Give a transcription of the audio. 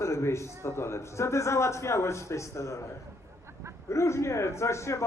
Co robiłeś w stodole? Co ty załatwiałeś w tej stodole? Różnie, coś się.